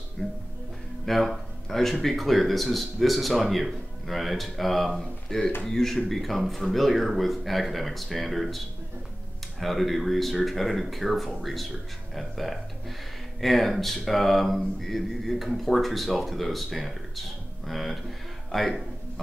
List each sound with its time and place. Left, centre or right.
0.2 s music: left
1.0 s speech: centre